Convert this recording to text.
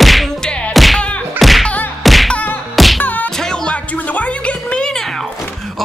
Dad. Tail whacked you in the. Why are you getting me now?